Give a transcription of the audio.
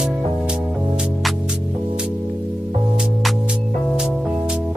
(no speech)